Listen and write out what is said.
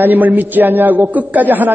하나님을 믿지 아니하고 끝까지 하나님.